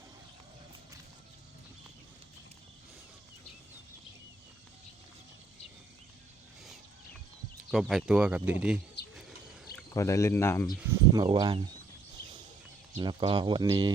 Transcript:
ก็ไปตัวกับดีดี ก็ได้เล่นน้ำเมื่อวาน แล้วก็วันนี้